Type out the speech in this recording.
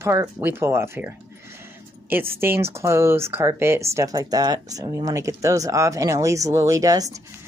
Part we pull off here. It stains clothes, carpet, stuff like that. So we want to get those off, and it leaves lily dust.